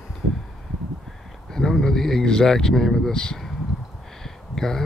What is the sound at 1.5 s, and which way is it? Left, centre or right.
Speech, centre.